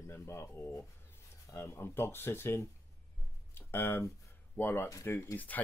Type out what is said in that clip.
Member, or I'm dog sitting. What I like to do is take